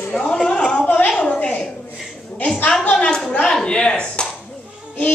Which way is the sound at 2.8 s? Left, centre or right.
Left.